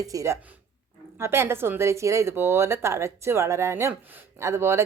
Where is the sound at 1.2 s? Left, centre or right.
Right.